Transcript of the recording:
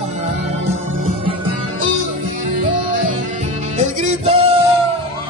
El grito.